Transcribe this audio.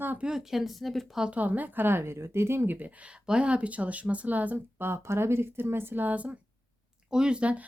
Ne yapıyor? Kendisine bir palto almaya karar veriyor. Dediğim gibi bayağı bir çalışması lazım. Para biriktirmesi lazım. O yüzden.